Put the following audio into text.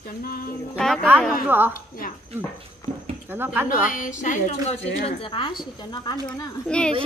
Cho nó cá luôn rồi. Cho nó cá được. Sáng trong rồi chỉ cho cá, cho nó cá luôn á.